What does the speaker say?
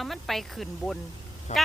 มันไปขึ้นบน ครับ